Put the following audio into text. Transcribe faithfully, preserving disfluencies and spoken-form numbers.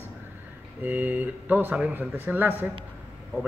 Eh, todos sabemos el desenlace.